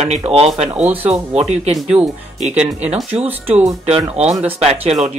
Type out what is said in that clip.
It off. And also what you can do, you can, you know, choose to turn on the spatial audio.